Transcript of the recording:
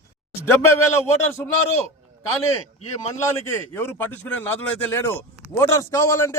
70,000 voters ఉన్నారు. కానీ ఈ మండలానికి ఎవరు పట్టించుకునే నాదులు అయితే లేడు. ఓటర్స్ కావాలంటే.